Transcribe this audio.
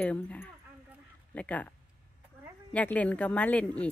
ดิมค่ะ แล้วก็อยากเล่นก็มาเล่นอีก